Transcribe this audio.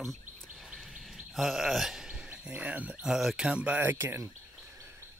And come back and